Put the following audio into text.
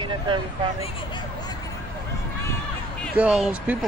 Look at all those people.